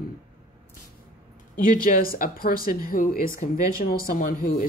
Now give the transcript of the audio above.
You're just a person who is conventional, someone who is